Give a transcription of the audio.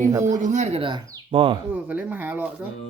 มีหมู่อยู่เฮือนก็ได้ บ่ เออ ก็เลยมาหาเลาะซะ